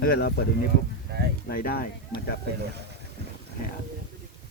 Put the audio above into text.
ถ้าเกิดเราเปิดตรงนี้ปุ๊บ รายได้มันจะเป็น ให้อ่าน